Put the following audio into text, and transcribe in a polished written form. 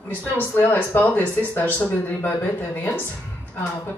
Vispirms lielais paldies izstāžu sabiedrībai BT1 par